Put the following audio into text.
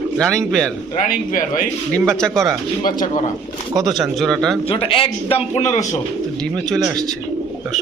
Running pair? Running pair ভাই। ডিম বাচ্চা করা? ডিম বাচ্চা করা। কত চান জোড়াটা? জোড়াটা একদম 1500। তো ডিমে চলে আসছে।